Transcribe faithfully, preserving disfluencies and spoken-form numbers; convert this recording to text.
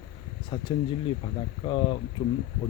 사천진리 바닷가 좀.